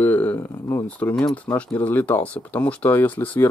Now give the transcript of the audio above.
Ну, инструмент наш не разлетался. Потому что если сверху